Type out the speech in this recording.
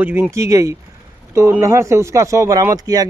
खोजबीन की गई तो नहर से उसका शव बरामद किया।